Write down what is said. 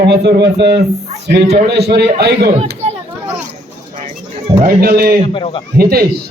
Hosur versus Shri Chowdeshwari Aigur. Right ನಲ್ಲಿ ಹಿತೇಶ್.